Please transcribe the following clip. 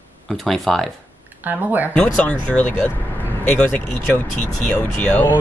I'm 25. I'm aware. You know what song is really good? It goes like H-O-T-T-O-G-O.